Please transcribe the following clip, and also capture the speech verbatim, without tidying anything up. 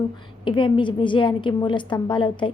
ఇవే మీ విజయానికి మూల స్తంభాలు అవుతాయి.